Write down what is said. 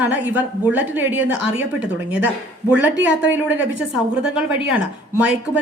ഇവർ ബുള്ളറ്റ് ലേഡിയെന്ന് അറിയപ്പെട്ടു തുടങ്ങിയത്. ബുള്ളറ്റ് യാത്രയിലൂടെ ലഭിച്ച സൗഹൃദങ്ങൾ വഴിയാണ് മയക്കുമരുന്ന്.